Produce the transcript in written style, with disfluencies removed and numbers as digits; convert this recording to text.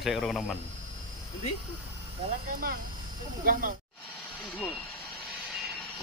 Sik urung nemen. Endi? Dalan kae mang. Munggah mang. Sing dhuwur.